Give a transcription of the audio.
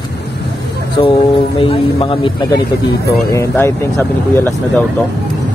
So may mga meat na ganito dito and I think sabi ni Kuya last na daw to.